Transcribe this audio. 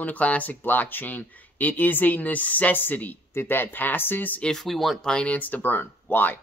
Luna Classic blockchain. It is a necessity that that passes if we want Binance to burn. Why?